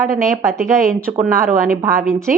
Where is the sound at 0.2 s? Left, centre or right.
Centre.